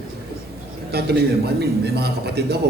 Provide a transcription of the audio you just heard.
Tatanungin mo, I mean, may mga kapatid ako.